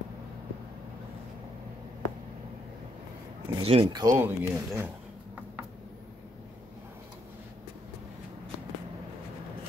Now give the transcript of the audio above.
It's getting cold again, damn.